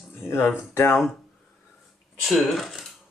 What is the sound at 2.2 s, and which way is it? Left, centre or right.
Speech, centre.